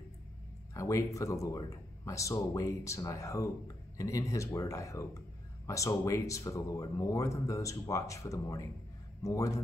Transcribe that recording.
I wait for the Lord. My soul waits, and I hope, and in his word I hope. My soul waits for the Lord more than those who watch for the morning, more than